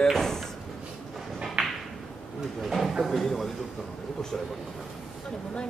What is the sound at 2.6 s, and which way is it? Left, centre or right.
Speech, centre.